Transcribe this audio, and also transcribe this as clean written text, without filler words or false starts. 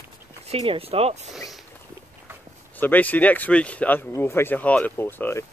Coutinho starts. So basically next week we'll face a Hartlepool, so.